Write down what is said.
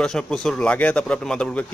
সময় প্রচুর লাগে, তারপর আপনার মাদারবোর্ডকে।